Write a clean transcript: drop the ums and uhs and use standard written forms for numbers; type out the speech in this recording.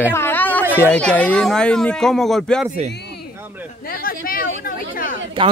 Sí, es que ahí no hay ni cómo golpearse. No golpea uno, bicha.